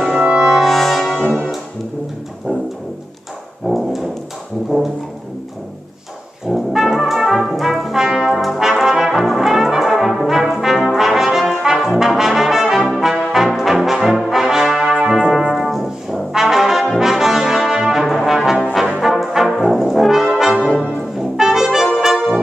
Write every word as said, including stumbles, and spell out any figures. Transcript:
(no speech)